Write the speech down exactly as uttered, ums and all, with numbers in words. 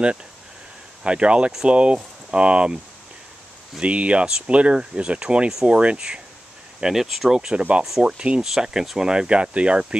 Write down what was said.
Hydraulic flow. Um, the uh, splitter is a twenty-four inch, and it strokes at about fourteen seconds when I've got the R P.